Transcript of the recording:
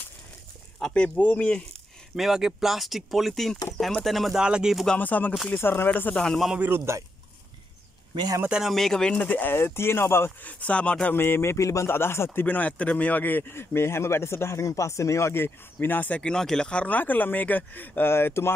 අපේ භූමියේ මේ වගේ ප්ලාස්ටික් පොලිතීන් හැමතැනම දාලා ගියපු ගම සමග පිළිසරණ වැඩසටහන මම විරුද්ධයි. මේ හැමතැනම මේක වෙන්න තියෙනවා බව සහ මට මේ පිළිබඳ අදහසක් තිබෙනවා. ඇත්තට මේ වගේ මේ හැම වැඩසටහනකින් පස්සේ මේ වගේ විනාශයක් වෙනවා කියලා කරුණාකරලා මේක එතුමා.